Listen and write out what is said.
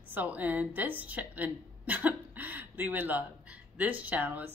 So in this Lead with Love, this channel is